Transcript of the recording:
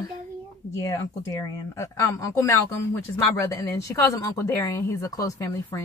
Yeah, Uncle Darian. Uncle Malcolm, which is my brother, and then she calls him Uncle Darian. He's a close family friend.